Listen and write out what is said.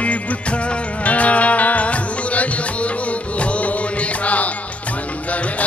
था। सूरज गुरूब होने का मंजर।